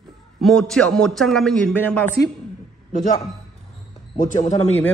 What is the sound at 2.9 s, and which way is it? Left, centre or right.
Speech, left.